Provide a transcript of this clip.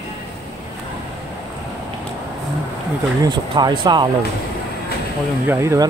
呢度已經屬泰沙路，我仲以為呢度一。